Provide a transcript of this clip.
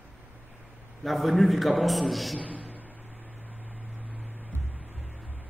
L'avenir du Gabon se joue.